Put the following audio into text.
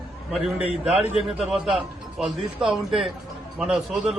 మరి ఉండే ఈ దాడి జరిగిన తర్వాత వాళ్ళు తీస్తా ఉంటే మన సోదరులు.